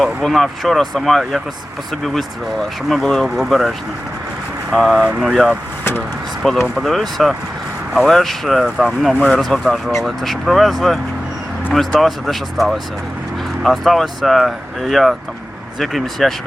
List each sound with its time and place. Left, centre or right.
0.0 s speech: centre